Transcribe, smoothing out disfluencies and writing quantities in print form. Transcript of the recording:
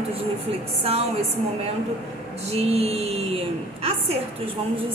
De reflexão, esse momento de acertos, vamos dizer.